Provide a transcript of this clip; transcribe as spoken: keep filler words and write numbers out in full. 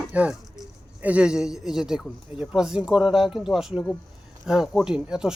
হ্যাঁ, এই যে এই যে এই যে দেখুন, এই যে প্রসেসিং করাটা কিন্তু আসলে খুব হ্যাঁ কঠিন, এত।